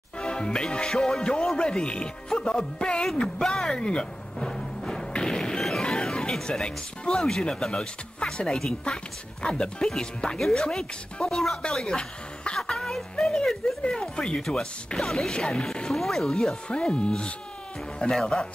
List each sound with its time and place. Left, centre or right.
0.2 s speech: centre
4.4 s music: centre
6.6 s a woman's voice: centre
14.1 s speech: centre
15.0 s speech: centre
16.6 s speech: left